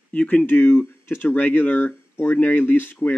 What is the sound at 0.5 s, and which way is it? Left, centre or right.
Speech, left.